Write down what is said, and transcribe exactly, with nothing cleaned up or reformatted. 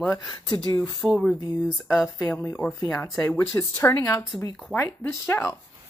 To do full reviews of Family or Fiance, which is turning out to be quite the show.